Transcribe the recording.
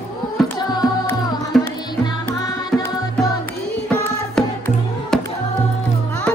पूछो, हमरी न मानो तो मीरा से पूछो।